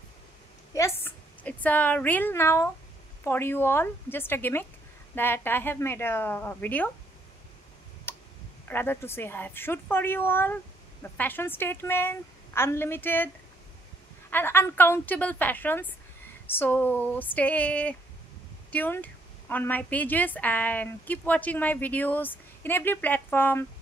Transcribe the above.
Yes, it's a reel now for you all, just a gimmick that I have made a video, rather to say I have shoot for you all the fashion statement, unlimited and uncountable fashions. So stay tuned on my pages and keep watching my videos in every platform.